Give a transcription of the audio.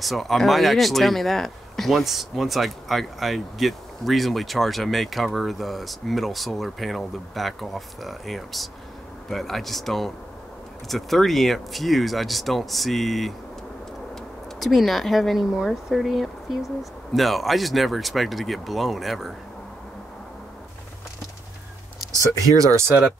So I might actually tell me that. Once I get reasonably charged, I may cover the middle solar panel to back off the amps. But I just don't, it's a 30 amp fuse. I just don't see. Do we not have any more 30 amp fuses? No, I just never expected to get blown ever. So here's our setup.